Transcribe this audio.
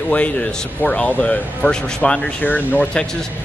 Way to support all the first responders here in North Texas.